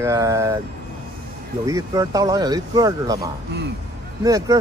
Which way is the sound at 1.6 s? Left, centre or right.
Centre.